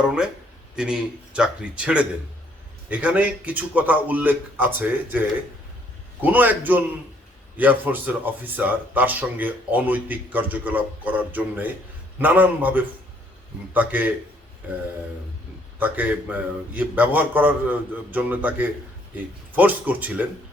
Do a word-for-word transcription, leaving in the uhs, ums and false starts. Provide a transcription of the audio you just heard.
কারণে তিনি চাকরি ছেড়ে দেন। এখানে কিছু কথা উল্লেখ আছে যে কোনো একজন এয়ারফোর্সের অফিসার তার সঙ্গে অনৈতিক কার্যকলাপ করার জন্যে নানানভাবে তাকে তাকে ইয়ে ব্যবহার করার জন্য তাকে ফোর্স করছিলেন।